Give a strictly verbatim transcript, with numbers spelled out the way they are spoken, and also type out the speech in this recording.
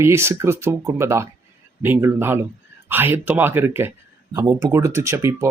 இயேசு கிறிஸ்துவுக்கு முன்பதாக நீங்களும் நானும் ஆயத்தமாக இருக்க நாம் ஒப்பு கொடுத்து செபிப்போம்.